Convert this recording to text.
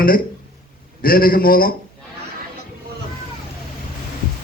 దేనికి మూలం?